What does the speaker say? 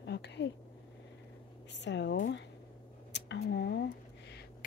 Okay. So, oh.